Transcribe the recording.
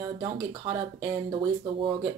Don't get caught up in the ways of the world.